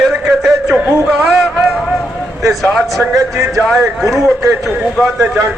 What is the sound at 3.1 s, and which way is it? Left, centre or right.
Music, right.